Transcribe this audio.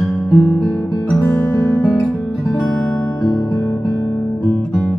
(no speech)